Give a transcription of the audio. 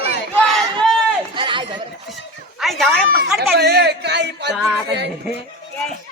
आई जावायला पकड त्यांनी.